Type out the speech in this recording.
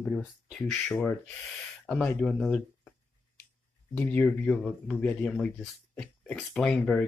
But it was too short. I might do another DVD review of a movie I didn't really just explain very.